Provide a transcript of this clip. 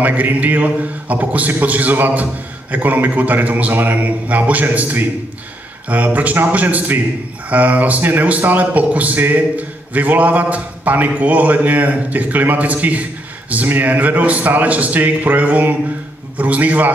Green Deal a pokusy podřizovat ekonomiku tady tomu zelenému náboženství. Proč náboženství? Vlastně neustále pokusy vyvolávat paniku ohledně těch klimatických změn vedou stále častěji k projevům různých